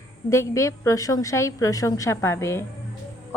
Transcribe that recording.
দেখবে প্রশংসাই প্রশংসা পাবে।